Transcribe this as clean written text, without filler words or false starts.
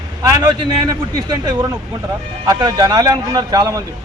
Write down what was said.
ఆయన వచ్చి నేనే పుట్టిస్తుంటే ఎవరైనా ఒప్పుకుంటారా? అక్కడ జనాలే అనుకున్నారు చాలామంది.